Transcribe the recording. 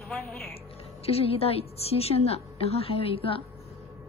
这是1到7升的，然后还有一个。